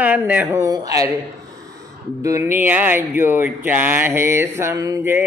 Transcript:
हूँ। अरे दुनिया जो चाहे समझे।